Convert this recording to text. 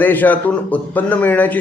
प्रदेशातून उत्पन्न मिळण्याची.